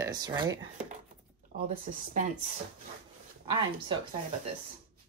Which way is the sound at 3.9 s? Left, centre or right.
Centre.